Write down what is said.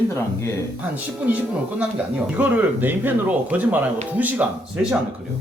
라는 게 한 10분 20분으로 끝나는 게 아니에요. 이거를 네임펜으로 거짓말 아니고 2시간, 3시간을 그려.